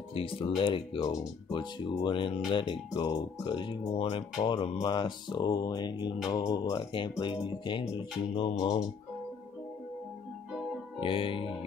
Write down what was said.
Please to let it go, but you wouldn't let it go, 'cause you wanted part of my soul, and you know I can't play these games with you no more. Yeah.